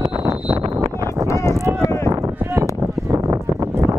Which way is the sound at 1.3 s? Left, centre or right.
Left.